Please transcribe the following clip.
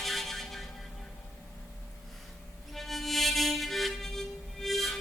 (no speech)